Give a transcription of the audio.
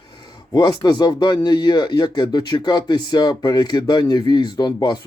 Власне, завдання є яке? Дочекатися перекидання військ з Донбасу.